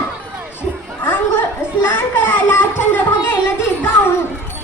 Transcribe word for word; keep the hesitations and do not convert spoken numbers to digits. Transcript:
आंघोळ स्नान करायला चंद्रभागे नदीत जाऊन.